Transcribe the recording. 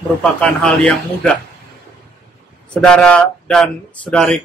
Merupakan hal yang mudah. Saudara dan saudari.